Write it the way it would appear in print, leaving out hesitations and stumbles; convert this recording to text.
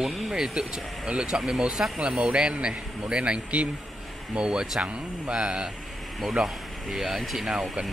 Về lựa chọn về màu sắc là màu đen này, màu đen ánh kim, màu trắng và màu đỏ. Thì anh chị nào cần.